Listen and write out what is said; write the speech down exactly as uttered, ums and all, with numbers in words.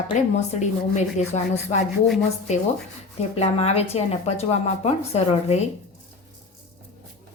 આપણે મસળીને ઉમેરી દઈશું. આનો સ્વાદ બહુ મસ્ત એવો થેપલામાં આવે છે અને પચવામાં પણ સરળ રહે.